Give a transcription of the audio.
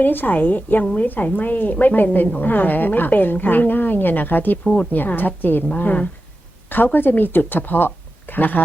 วินิจฉัยยังวินิจฉัยไม่เป็น ของแท้ ยังไม่เป็นค่ะ ง่ายๆเนี่ยนะคะที่พูดเนี่ย ค่ะ ชัดเจนมาก ค่ะ เขาก็จะมีจุดเฉพาะนะคะ